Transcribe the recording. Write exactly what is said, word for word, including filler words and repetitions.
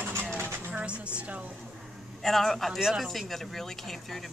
Yeah. Hers is still And I, the other thing that it really came through to